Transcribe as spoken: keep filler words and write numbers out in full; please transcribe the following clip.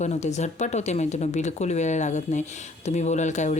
पण होते, झटपट होते मैत्रिणी, बिलकुल वेळ लागत नाही. तुम्ही बोलाल का एवढी.